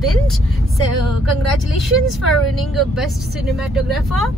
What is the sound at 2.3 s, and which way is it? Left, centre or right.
Speech, centre.